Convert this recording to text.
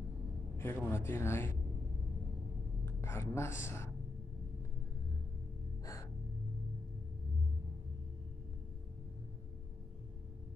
Mira cómo la tiene ahí. Carnaza.